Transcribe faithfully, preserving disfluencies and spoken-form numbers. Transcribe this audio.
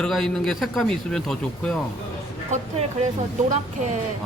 들어가 있는 게 색감이 있으면 더 좋고요. 겉을 그래서 노랗게.